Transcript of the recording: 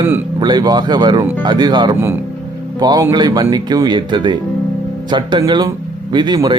விளைவாக வரும் அதிகாரமும் பாவங்களை மன்னிக்கவும் ஏற்றதே. சட்டங்களும் விதிமுறை.